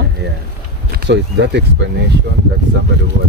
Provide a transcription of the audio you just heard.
Yeah. So it's that explanation that somebody who has